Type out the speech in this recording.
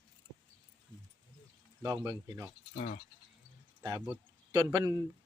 ลองเบิ่งพี่น้อง แต่บ่จนเพิ่น